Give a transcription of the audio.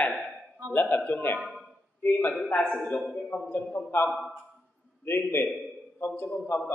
Lớp tập trung nè. Khi mà chúng ta sử dụng cái 0.00 riêng biệt 0.00.